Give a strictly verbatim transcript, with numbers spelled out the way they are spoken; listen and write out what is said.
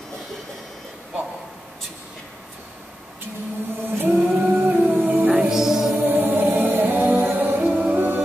One, two, Nice.